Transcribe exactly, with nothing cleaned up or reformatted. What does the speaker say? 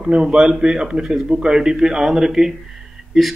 अपने मोबाइल पे, अपने फेसबुक आईडी पे ऑन रखें। इस।